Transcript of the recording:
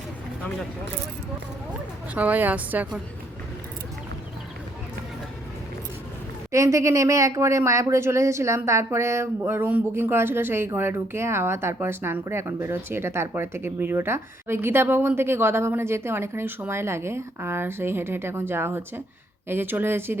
সবাই আসছে এখন। ট্রেন থেকে নেমে একবারে মায়াপুরে চলে এসেছিলাম, তারপরে রুম বুকিং করা ছিল, সেই ঘরে ঢুকে আবার তারপরে স্নান করে এখন বেরোচ্ছি। এটা তারপরে থেকে ভিডিওটা। ওই গীতা ভবন থেকে গদা ভবনে যেতে অনেকখানি সময় লাগে, আর সেই হেঁটে হেঁটে এখন যাওয়া হচ্ছে। এই যে চলে এসেছি।